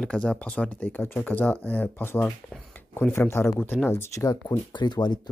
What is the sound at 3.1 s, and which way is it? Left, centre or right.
Speech, left.